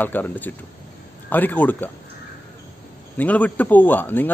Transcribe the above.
ആൾക്കാരുണ്ട് ചുറ്റും, അവർക്ക് കൊടുക്കുക. നിങ്ങൾ വിട്ടു പോവുക. നിങ്ങൾ.